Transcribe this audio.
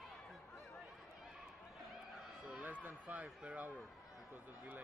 So less than 5 per hour because of delay.